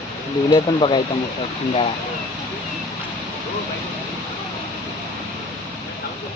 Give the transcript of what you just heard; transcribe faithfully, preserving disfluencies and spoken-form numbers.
लिहिलंय पण बघा इथं मोठं खंडाळा.